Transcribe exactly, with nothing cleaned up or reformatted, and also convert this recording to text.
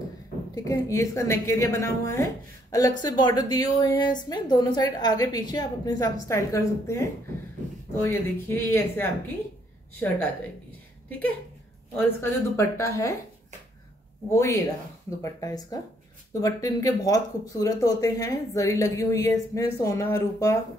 ठीक है। ये इसका नेक एरिया बना हुआ है, अलग से बॉर्डर दिए हुए हैं इसमें दोनों साइड, आगे पीछे, आप अपने हिसाब से स्टाइल कर सकते हैं। तो ये देखिए, ये ऐसे आपकी शर्ट आ जाएगी, ठीक है। और इसका जो दुपट्टा है वो ये रहा दुपट्टा इसका। दुपट्टे इनके बहुत खूबसूरत होते हैं, जरी लगी हुई है इसमें, सोना रूपा।